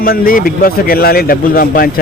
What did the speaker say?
మంది బిగ్ బాస్కి వెళ్ళాలి, డబ్బులు సంపాదించాలి.